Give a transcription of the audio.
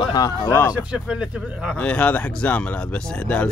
ها واضح. شوف اللي إيه هذا حق زامل هذا بس اهداء.